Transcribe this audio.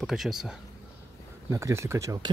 Покачаться на кресле качалки.